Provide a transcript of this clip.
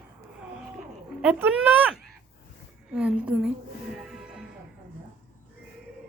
F눈! 왜 안 뜨네?